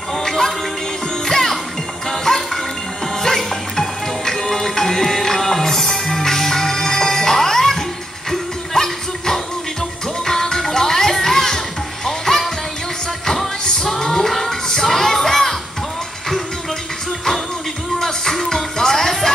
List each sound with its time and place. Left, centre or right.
0.2 s music: centre
13.7 s music: left
17.9 s music: centre